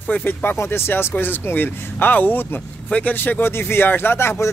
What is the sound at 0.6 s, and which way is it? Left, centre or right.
Speech, left.